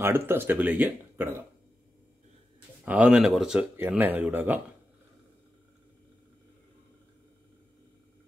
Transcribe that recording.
അടുത്ത സ്റ്റെപ്പിലേക്ക് കിടക്കാം. ആദ്യം തന്നെ കുറച്ച് എണ്ണ അങ്ങ് ചൂടാക്കാം.